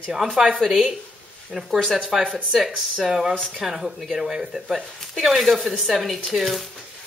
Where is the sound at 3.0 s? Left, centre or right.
Centre.